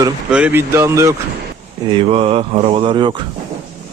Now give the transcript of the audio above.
Böyle bir iddiam da yok. Eyvah, arabalar yok.